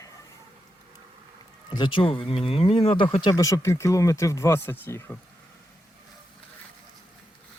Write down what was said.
Для чого він мені? Ну, мені треба хоча б, щоб він кілометрів 20 їхав.